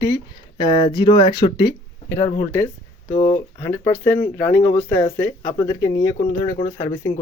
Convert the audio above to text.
061 এটার ভোল্টেজ। তো 100% রানিং অবস্থায় আছে। আপনাদেরকে নিয়ে কোনো ধরনের কোনো সার্ভিসিং।